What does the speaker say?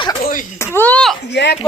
Bu.